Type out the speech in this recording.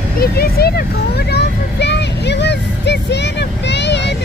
Did you see the corridor from there? It was the Santa Fe.